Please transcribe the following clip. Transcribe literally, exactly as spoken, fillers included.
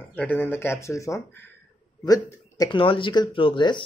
Written in the capsule form. With technological progress,